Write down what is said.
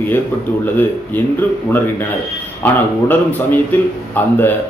ஏற்பட்டு உள்ளது என்று உணர்கின்றனர். ஆனால் உணரும் சமயத்தில் அந்த